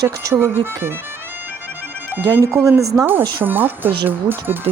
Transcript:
Як чоловіки. Я ніколи не знала, що мавпи живуть від